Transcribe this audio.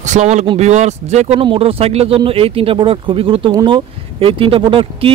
আসসালামু আলাইকুম ভিউয়ার্স, যে কোনো মোটরসাইকেলের জন্য এই তিনটা প্রোডাক্ট খুবই গুরুত্বপূর্ণ। এই তিনটা প্রোডাক্ট কি?